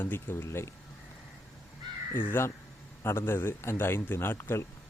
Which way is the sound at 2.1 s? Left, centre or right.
Left.